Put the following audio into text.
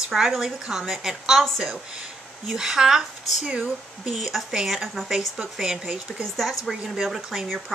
Subscribe and leave a comment. And also, you have to be a fan of my Facebook fan page because that's where you're going to be able to claim your